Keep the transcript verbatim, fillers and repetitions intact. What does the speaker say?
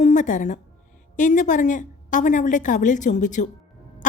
ഉമ്മ തരണം എന്ന് പറഞ്ഞ് അവൻ അവളുടെ കവിളിൽ ചുംബിച്ചു.